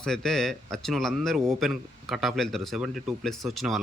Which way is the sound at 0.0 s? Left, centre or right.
Centre.